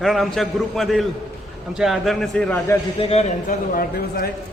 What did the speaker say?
कारण आमच्या ग्रुपमधील आमच्या आदरणीय श्री राजा जितेकर यांचा जो वाढदिवस आहे.